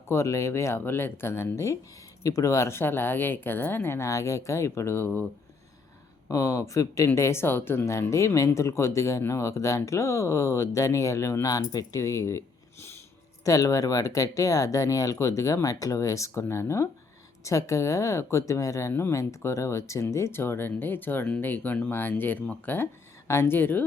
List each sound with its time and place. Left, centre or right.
0.1 s speech: left
6.2 s speech: left
7.1 s speech: left
7.9 s speech: left
13.4 s speech: left